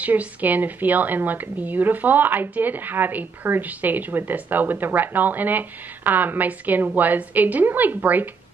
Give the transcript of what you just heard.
Your skin feel and look beautiful. I did have a purge stage with this though, with the retinol in it. My skin was, it didn't like break.